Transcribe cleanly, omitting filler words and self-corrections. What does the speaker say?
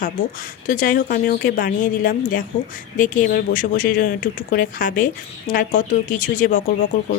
খাবো। তো যাই হোক, আমি ওকে বানিয়ে দিলাম। দেখো, দেখে এবার বসে বসে টুকটুক করে খাবে। আর কত কিছু যে বকর বকর।